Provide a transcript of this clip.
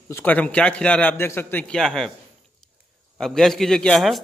उसको आज हम क्या खिला रहे हैं आप देख सकते हैं क्या है। आप गैस कीजिए क्या है।